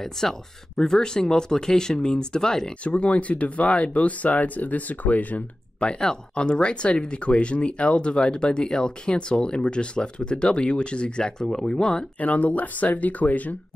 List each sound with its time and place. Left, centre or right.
0.0 s speech: centre
2.8 s speech: left
5.8 s speech: left
12.2 s speech: left